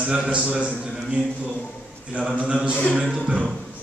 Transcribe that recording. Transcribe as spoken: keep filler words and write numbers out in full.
Largas horas de entrenamiento, el abandonarlos un momento, pero